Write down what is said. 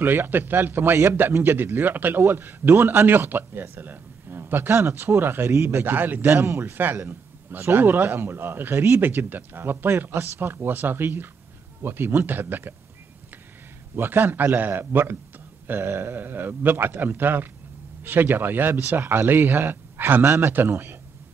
ليعطي الثالث، ثم يبدأ من جديد ليعطي الأول دون أن يخطئ. يا سلام. فكانت صورة غريبة مدعاة جدا. للتأمل فعلا، مدعاة صورة للتأمل. غريبة جدا. والطير أصفر وصغير وفي منتهى الذكاء، وكان على بعد بضعة أمتار شجرة يابسة عليها حمامة تنوح.